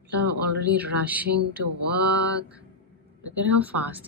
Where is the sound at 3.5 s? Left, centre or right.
Centre.